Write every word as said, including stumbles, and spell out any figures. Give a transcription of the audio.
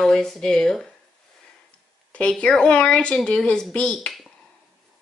Always do. Take your orange and do his beak.